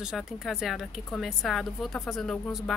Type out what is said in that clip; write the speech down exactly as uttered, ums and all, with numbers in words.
Já tem caseado aqui começado, vou tá fazendo alguns